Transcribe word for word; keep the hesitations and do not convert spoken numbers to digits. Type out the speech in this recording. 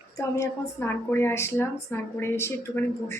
তো আমি এখন স্নান করে আসলাম। স্নান করে এসে একটুখানি বসে।